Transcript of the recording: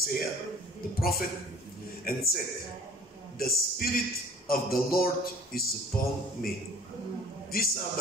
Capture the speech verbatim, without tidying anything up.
Isaiah the prophet and said, "The Spirit of the Lord is upon me." These are the